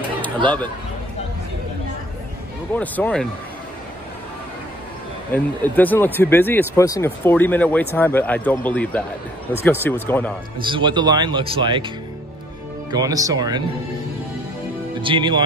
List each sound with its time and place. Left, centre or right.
2.7 s speech: centre
5.3 s speech: centre
10.7 s speech: centre
12.9 s speech: centre
15.0 s speech: centre